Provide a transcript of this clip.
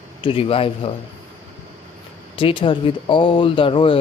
to revive her. Treat her with all the royal